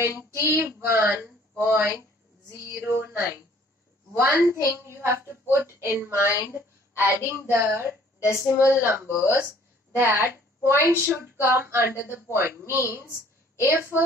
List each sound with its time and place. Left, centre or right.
0.2 s a woman's voice: right
8.3 s speech: left
8.8 s a woman's voice: right